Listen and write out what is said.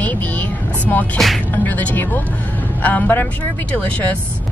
Maybe a small kick under the table, but I'm sure it'd be delicious.